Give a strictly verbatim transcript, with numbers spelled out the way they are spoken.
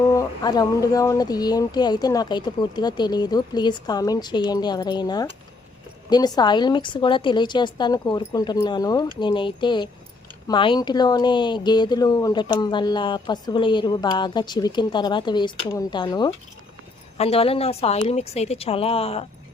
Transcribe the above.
ఆ రౌండ్గా ఉన్నది ఏంటి అయితే నాకైతే పూర్తిగా తెలియదు. ప్లీజ్ కామెంట్ చేయండి ఎవరైనా. దీని సాయిల్ మిక్స్ కూడా తెలియచేస్తాను కోరుకుంటున్నాను. నేనైతే మా ఇంటిలోనే గేదెలు ఉండటం వల్ల పశువుల ఎరువు బాగా చివికిన తర్వాత వేస్తూ ఉంటాను. అందువల్ల నా సాయిల్ మిక్స్ అయితే చాలా.